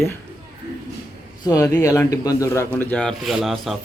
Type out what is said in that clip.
So అది ఎలాంటి ఇబ్బందులు రాకుండా జాగ్రత్తగా అలా సాఫ్.